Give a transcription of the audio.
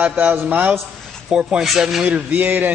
5,000 miles, 4.7 liter V8.